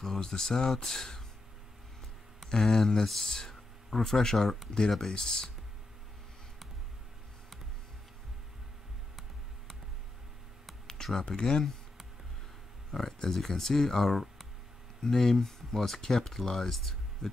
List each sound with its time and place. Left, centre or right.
0.0 s speech: centre
2.5 s speech: centre
4.4 s speech: centre
11.2 s speech: left
12.9 s speech: centre